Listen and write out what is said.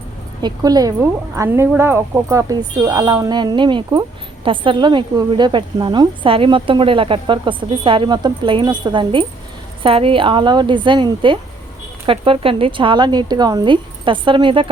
ఎక్కువ లేవు, అన్నీ కూడా ఒక్కొక్క పీసు అలా ఉన్నాయన్నీ మీకు టస్సర్లో మీకు వీడియో పెడుతున్నాను. శారీ మొత్తం కూడా ఇలా కట్ వర్క్ వస్తుంది. శారీ మొత్తం ప్లెయిన్ వస్తుందండి. శారీ all over design ఇంతే, కట్ వర్క్ అండి. చాలా నీట్గా ఉంది టస్సర్ మీద.